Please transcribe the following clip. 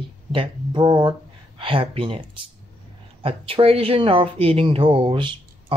that brought happiness. A tradition of eating dolls.